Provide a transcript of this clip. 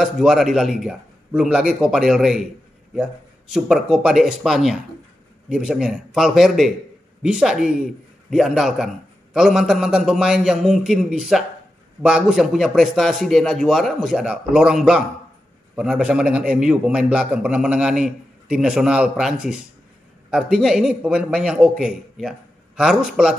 Juara di La Liga. Belum lagi Copa del Rey, ya, Supercopa de España. Dia bisa menyanyi. Valverde bisa diandalkan. Kalau mantan-mantan pemain yang mungkin bisa bagus, yang punya prestasi DNA juara, mesti ada Laurent Blanc. Pernah bersama dengan MU, pemain belakang, pernah menangani tim nasional Prancis. Artinya ini pemain-pemain yang oke, ya. Harus pelatih.